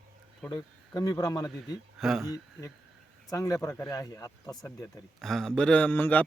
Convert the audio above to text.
थोडं कमी प्रमाणात येते, पण ही एक चांगल्या प्रकारे आहे आत्ता सध्या तरी. हां, बरं, मग.